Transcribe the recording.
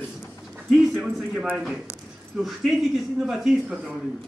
Diese, unsere Gemeinde, durch stetiges Innovativcontrolling.